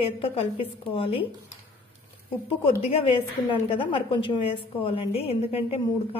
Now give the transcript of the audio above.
చేత్తో కలిపేసుకోవాలి. ఉప్పు కొద్దిగా వేసుకున్నాను కదా, మరి కొంచెం వేసుకోవాలండి, ఎందుకంటే 3